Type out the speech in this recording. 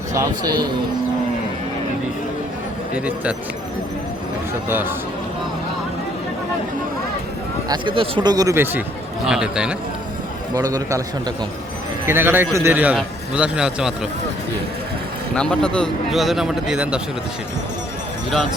চালছে 30। 30 চাচ্ছে, 110। আজকে তো ছোটো গরু বেশি হাটে, তাই না? বড় গরু কালেকশনটা কম, কেনাকাটা একটু দেরি হবে, বোঝাশোনা হচ্ছে মাত্র। নাম্বারটা তো, যোগাযোগ নাম্বারটা দিয়ে দেন দর্শকের উদ্দেশ্যে একটু। 0।